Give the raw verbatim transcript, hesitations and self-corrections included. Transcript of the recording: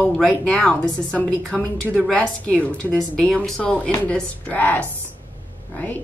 Right now. This is somebody coming to the rescue, to this damsel in distress, right?